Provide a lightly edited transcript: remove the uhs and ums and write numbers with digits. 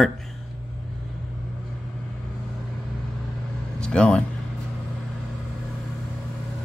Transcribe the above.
It's going.